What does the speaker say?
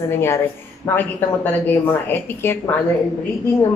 Na nangyari. Makikita mo talaga yung mga etiquette, manner and breeding ng